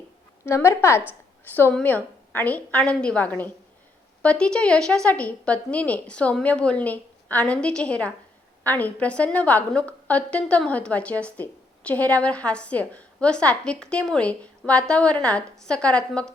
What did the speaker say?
Number 5, सौम्य आणि आनंदी वागणे. पतीच्या यशासाठी पत्नीने सौम्य बोलणे, आनंदी चेहरा आणि प्रसन्न वागणूक अत्यंत महत्त्वाची असते. चेहऱ्यावर हास्य व सात्विकतेमुळे वातावरणात सकारात्मक.